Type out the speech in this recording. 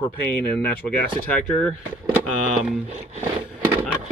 Propane and natural gas detector. I